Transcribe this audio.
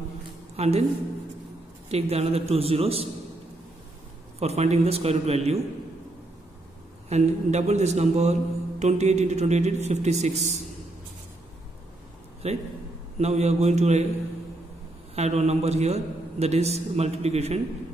And then take the another two zeros for finding the square root value, and double this number. 28 into 28 is 56, right? Now we are going to add one number here, that is multiplication.